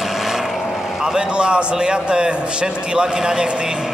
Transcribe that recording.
A vedľa zliaté všetky laky na nechty.